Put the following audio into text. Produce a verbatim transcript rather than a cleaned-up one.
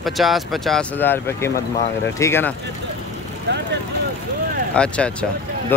पचास पचास हज़ार रुपये कीमत मांग रहे हैं, ठीक है ना। अच्छा अच्छा। दो।